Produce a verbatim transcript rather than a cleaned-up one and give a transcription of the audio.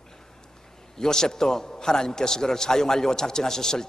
요셉도 하나님께서 그를 사용하려고 작정하셨을.